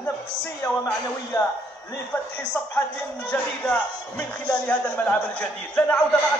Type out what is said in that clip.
نفسية ومعنوية لفتح صفحة جديدة من خلال هذا الملعب الجديد. لنا عودة مع.